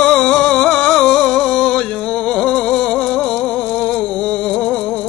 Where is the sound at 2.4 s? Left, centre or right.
Centre.